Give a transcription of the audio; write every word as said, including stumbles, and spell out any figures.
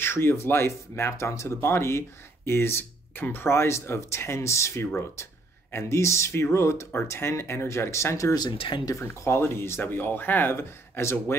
Tree of life mapped onto the body is comprised of ten sefirot. And these sefirot are ten energetic centers and ten different qualities that we all have as a way.